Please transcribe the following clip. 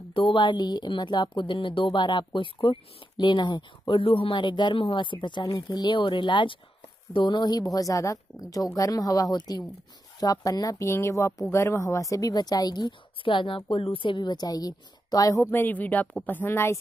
दो बार लिए, मतलब आपको दिन में दो बार आपको इसको लेना है। और लू हमारे गर्म हवा से बचाने के लिए और इलाज दोनों ही बहुत ज़्यादा, जो गर्म हवा होती, जो आप पन्ना पियेंगे वो आपको गर्म हवा से भी बचाएगी, उसके बाद में आपको लू से भी बचाएगी। तो I hope मेरी वीडियो आपको पसंद आई।